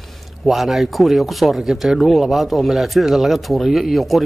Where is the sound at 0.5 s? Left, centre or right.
Centre.